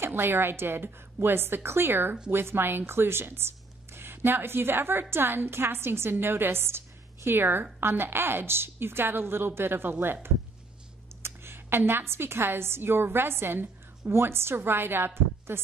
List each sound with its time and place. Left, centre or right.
0.0 s a woman's voice: right
11.2 s a woman's voice: right